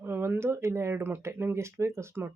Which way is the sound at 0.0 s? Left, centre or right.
Right.